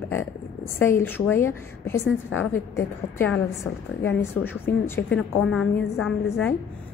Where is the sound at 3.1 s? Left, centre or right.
Centre.